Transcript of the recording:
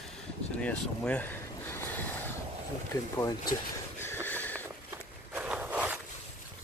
It's in here somewhere. Pinpoint.